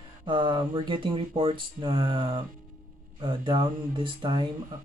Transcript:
We're getting reports na down this time.